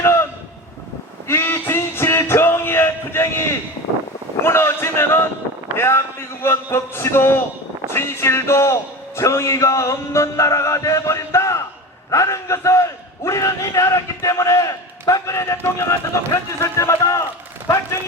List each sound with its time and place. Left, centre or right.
0.0 s a sound: left
1.3 s music: left
4.4 s a man's voice: left